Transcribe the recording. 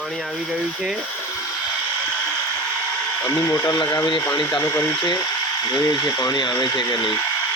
પાણી આવી ગયું છે. અમે મોટર લગાવીને પાણી ચાલુ કર્યું છે. જોઈએ છે પાણી આવે છે કે નહીં.